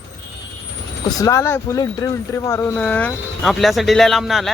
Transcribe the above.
कसला आलाय फुल entry entry मारून आपल्यासाठी लय लांब आलाय.